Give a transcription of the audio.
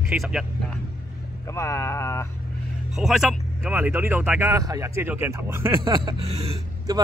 K11啊，咁啊好開心，咁啊嚟到呢度，大家係啊遮咗鏡頭啊，咁啊。